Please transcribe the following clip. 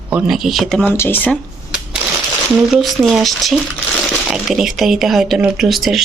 ওর নাকি খেতে মন চাইছে। নুডলস নিয়ে আসছি, একদিন ইফতারিতে হয়তো নুডলসের।